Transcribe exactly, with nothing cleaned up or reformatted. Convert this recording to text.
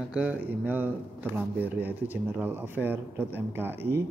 Ke email terlampir, yaitu general affair dot m k i.